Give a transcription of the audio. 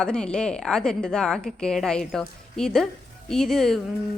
സാധനമില്ലേ, അതെന്റെത് ആകെ കേടായിട്ടോ. ഇത്.